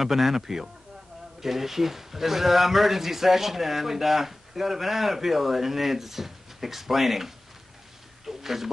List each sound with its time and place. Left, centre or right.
0.0 s speech: centre